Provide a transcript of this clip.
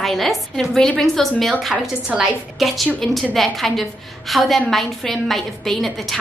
And it really brings those male characters to life, gets you into their kind of how their mind frame might have been at the time.